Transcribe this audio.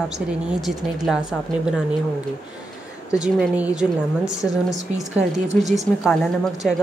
से लेनी है जितने गिलास आपने बनाने होंगे। तो जी मैंने ये जो लेमन्स थे दोनों स्क्वीज़ कर दिए। फिर जी इसमें काला नमक जाएगा।